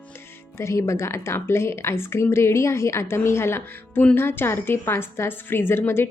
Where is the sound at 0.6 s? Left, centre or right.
Left.